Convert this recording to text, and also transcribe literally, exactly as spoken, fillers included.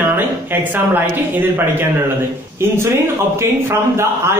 ആണ് എക്സാമ്പിൾ ആയിട്ട് ഇതിൽ പഠിക്കാനുള്ളത്. Insulin obtained from the.